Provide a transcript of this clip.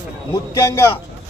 ముఖ్యంగా.